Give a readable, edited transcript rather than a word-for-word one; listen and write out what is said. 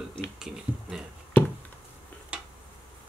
一気にね。